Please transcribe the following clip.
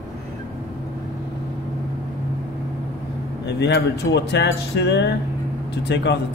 If you have your tool attached to there to take off the